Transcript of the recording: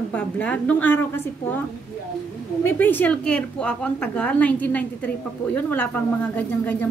Nagbablog. Nung araw kasi po, may facial care po ako. Ang tagal, 1993 pa po yun. Wala pang mga ganyan-ganyan.